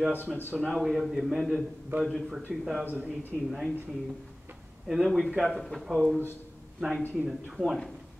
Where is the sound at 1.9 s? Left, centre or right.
Right.